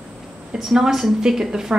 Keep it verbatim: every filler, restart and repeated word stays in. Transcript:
It's nice and thick at the front.